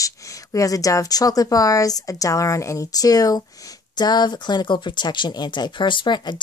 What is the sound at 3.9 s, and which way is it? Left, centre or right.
Speech, left.